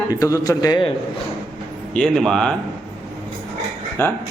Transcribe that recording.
ఇటు చూస్తుంటే ఏంది మా? ఆ?